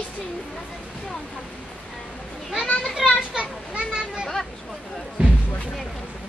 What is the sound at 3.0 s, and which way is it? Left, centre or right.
Speech, centre.